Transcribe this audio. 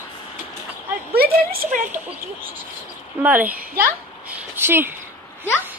A ver, voy a tirarlo súper alto. Oh, Dios, es que... Vale. ¿Ya? Sí. ¿Ya?